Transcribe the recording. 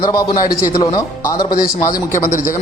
చంద్రబాబు నాయుడు చేతిలోనో, ఆంధ్రప్రదేశ్ మాజీ ముఖ్యమంత్రి జగన్.